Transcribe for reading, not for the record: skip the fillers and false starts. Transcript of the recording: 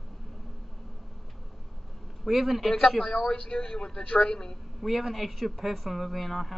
We have an extra. Jacob, I always knew you would betray me. We have an extra person living in our house.